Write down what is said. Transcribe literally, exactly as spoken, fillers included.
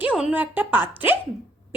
অন্য একটা পাত্রে।